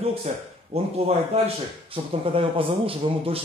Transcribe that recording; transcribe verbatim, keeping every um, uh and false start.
Отвлекся, он уплывает дальше, чтобы потом, когда я его позову, чтобы ему дольше.